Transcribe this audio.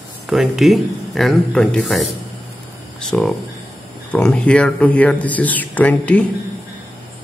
20 and 25. So from here to here this is 20.